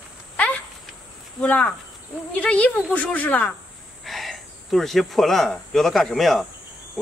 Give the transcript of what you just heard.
哎，五郎，你这衣服不收拾了？哎，都是些破烂，要它干什么呀？我。